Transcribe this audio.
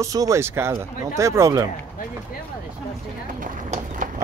Eu subo a escada, não tem problema.